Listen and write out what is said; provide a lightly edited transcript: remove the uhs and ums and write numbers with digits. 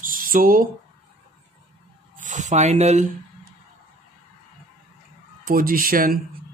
So final position.